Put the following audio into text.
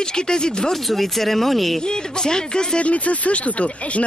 Всички тези дворцови церемонии, всяка седмица същото.